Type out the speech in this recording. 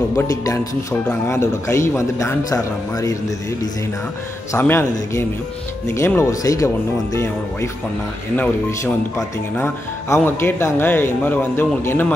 Robotic டான்ஸுன்னு சொல்கிறாங்க. அதோட கை வந்து டான்ஸ் ஆடுற மாதிரி இருந்தது டிசைனாக. செம்மையாக இருந்தது கேமு. இந்த கேமில் ஒரு செய்கை ஒன்று வந்து என்னோடய ஒய்ஃப் பண்ணா. என்ன ஒரு விஷயம் வந்து பார்த்தீங்கன்னா, அவங்க கேட்டாங்க இது மாதிரி வந்து உங்களுக்கு என்ன.